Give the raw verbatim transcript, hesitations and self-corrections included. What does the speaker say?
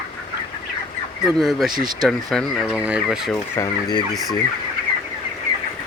তো আমি ওই পাশে স্ট্যান্ড ফ্যান এবং এই পাশেও ফ্যান দিয়ে দিছি।